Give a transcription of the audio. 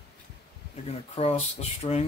You're going to cross the string.